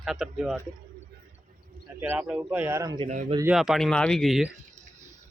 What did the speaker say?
ખાતર દેવા હતું. અત્યારે આપણે ઊભા છે આરામથી ને હવે બધી જો આ પાણીમાં આવી ગઈ છે.